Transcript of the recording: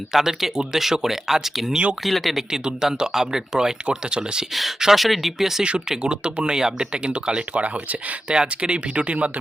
তাদেরকে উদ্দেশ্য করে আজকে নিয়োগ রিলেটেড একটি দুর্দান্ত আপডেট প্রোভাইড করতে চলেছি। সরাসরি ডিপিএসসি সূত্রে গুরুত্বপূর্ণ এই আপডেটটা কিন্তু কালেক্ট করা হয়েছে। তাই আজকের এই ভিডিওটির মাধ্যমে।